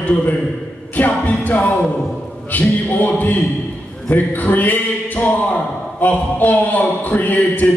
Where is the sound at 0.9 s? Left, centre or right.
Left.